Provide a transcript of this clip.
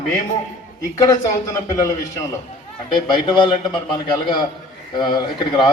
మేము ఇక్కడ చదువుతున్న పిల్లల విషయంలో, అంటే బయట వాళ్ళంటే మరి మనకి ఎలాగా ఇక్కడికి.